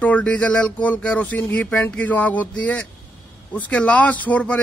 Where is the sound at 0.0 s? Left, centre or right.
Centre.